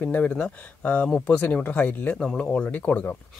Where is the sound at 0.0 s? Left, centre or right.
Centre.